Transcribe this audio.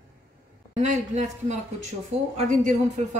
هنا البنات كما راكم تشوفوا غادي نديرهم في.